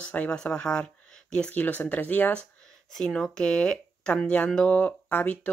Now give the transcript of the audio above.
Ahí vas a bajar 10 kilos en 3 días, sino que cambiando hábitos.